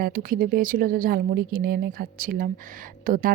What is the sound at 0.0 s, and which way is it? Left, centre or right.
Speech, right.